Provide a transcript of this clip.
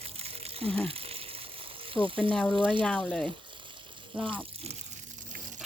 นะคะ ปลูกเป็นแนวรั้วยาวเลย รอบ